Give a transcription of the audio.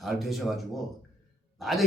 잘 되셔가지고 만약.